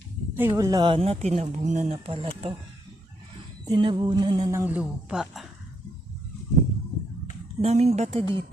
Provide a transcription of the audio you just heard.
Ay, wala na. Tinabunan na pala to. Tinabunan na ng lupa. Daming bato dito.